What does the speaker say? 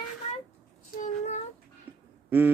Bak şunlar.